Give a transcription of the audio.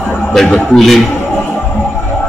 Like the cooling.